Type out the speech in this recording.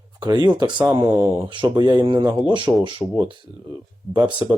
В КРАІЛ так само, що би я їм не наголошував, що от БЕБ себе.